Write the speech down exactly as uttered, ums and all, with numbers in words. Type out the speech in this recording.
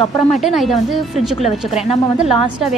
அப்புறமேட்டு நான் இதை வந்து ஃப்ரிட்ஜுக்குள்ளே வச்சுக்கிறேன். நம்ம வந்து லாஸ்ட்டாக.